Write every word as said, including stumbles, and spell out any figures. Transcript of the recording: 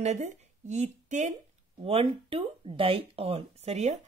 என்னது? Ethane one two diol, சரியா?